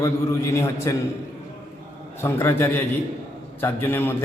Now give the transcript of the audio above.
জগৎগুরু যিনি হচ্ছেন শঙ্করাচার্যজি, চারজনের মধ্যে।